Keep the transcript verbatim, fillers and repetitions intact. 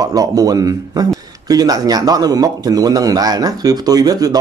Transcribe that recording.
ដកបួនណាគឺយើងដាក់សញ្ញាដកនៅពីមុខចំនួនហ្នឹងដែរណាគឺផ្ទុយវាគឺដ